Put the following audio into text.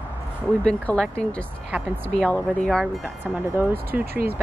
We've been collecting, just happens to be all over the yard. We've got some under those two trees.